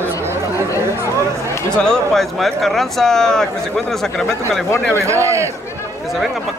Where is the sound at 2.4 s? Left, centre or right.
Centre.